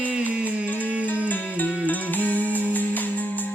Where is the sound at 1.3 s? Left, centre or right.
Left.